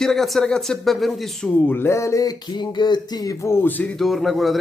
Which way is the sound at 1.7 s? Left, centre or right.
Left.